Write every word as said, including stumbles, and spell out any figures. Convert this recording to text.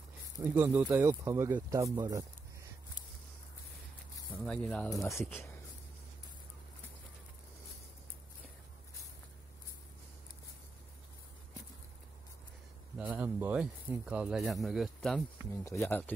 Úgy gondolta, jobb, ha mögöttem marad. Na, megint elveszik. De nem baj, inkább legyen mögöttem, mint hogy eltűnjön.